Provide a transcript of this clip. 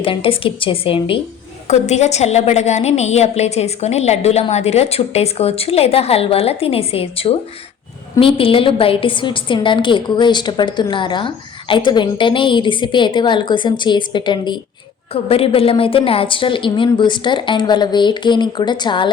లేదంటే స్కిప్ చేసేయండి. కొద్దిగా చల్లబడగానే నెయ్యి అప్లై చేసుకొని లడ్డూల మాదిరిగా చుట్టేసుకోవచ్చు, లేదా హల్వాలా తినేసేయచ్చు. మీ పిల్లలు బయటి స్వీట్స్ తినడానికి ఎక్కువగా ఇష్టపడుతున్నారా? అయితే వెంటనే ఈ రెసిపీ అయితే వాళ్ళ కోసం చేసి పెట్టండి. కొబ్బరి బెల్లం అయితే natural immune booster and వాళ్ళ వెయిట్ గెయినింగ్ కూడా చాలా.